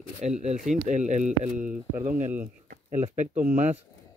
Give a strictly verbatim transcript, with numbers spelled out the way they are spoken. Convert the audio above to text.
El, el, el, el, el, perdón, el, el aspecto más